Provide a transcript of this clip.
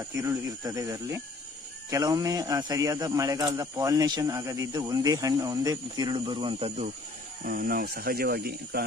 ತಿರುಳು ಇರ್ತದೆ ಇದರಲ್ಲಿ. ಕೆಲವೊಮ್ಮೆ ಸರಿಯಾದ ಮಳೆಗಾಲದ ಪಾಲಿನೇಷನ್ ಆಗದಿದ್ದು ಒಂದೇ ಹಣ್ಣು ಒಂದೇ ತಿರುಳು ಬರುವಂತದ್ದು ನಾವು ಸಹಜವಾಗಿ.